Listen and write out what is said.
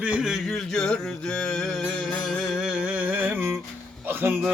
Bir gül gördüm. Bakındım.